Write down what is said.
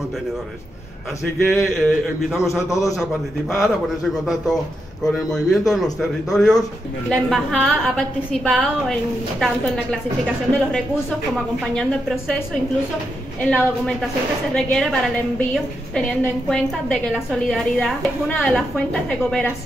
Contenedores. Así que invitamos a todos a participar, a ponerse en contacto con el movimiento en los territorios. La embajada ha participado tanto en la clasificación de los recursos como acompañando el proceso, incluso en la documentación que se requiere para el envío, teniendo en cuenta de que la solidaridad es una de las fuentes de cooperación.